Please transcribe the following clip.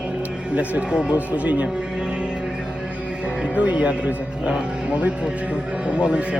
Для святкового богослужіння. Іду і я, друзі, на молитву, помолимося.